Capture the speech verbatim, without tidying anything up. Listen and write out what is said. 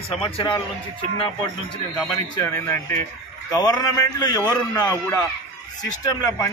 సంవత్సరాల నుంచి చిన్నప్పటి నుంచి నేను గమనించాను ఏంటంటే, గవర్నమెంట్లు ఎవరున్నా కూడా సిస్టంలో పని.